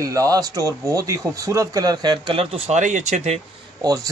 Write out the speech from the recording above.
Last और बहुत ही खूबसूरत कलर, खैर कलर तो सारे ही अच्छे थे और।